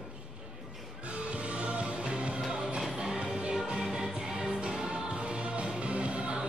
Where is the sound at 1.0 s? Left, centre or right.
Right.